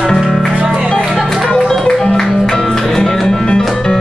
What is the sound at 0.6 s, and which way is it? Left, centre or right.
Music, right.